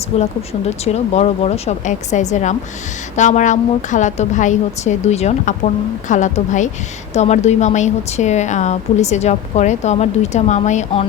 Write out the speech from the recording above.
গুলো খুব সুন্দর ছিল, বড় বড় সব এক সাইজের আম। তো আমার আম্মুর খালাতো ভাই হচ্ছে দুইজন, আপন খালাতো ভাই। তো আমার দুই মামাই হচ্ছে পুলিশে জব করে। তো আমার দুইটা মামাই অনেক।